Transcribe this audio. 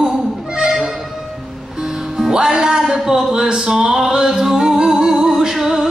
Voilà le portrait sans retouche.